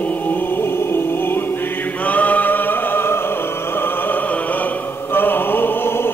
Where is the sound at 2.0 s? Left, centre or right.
Left.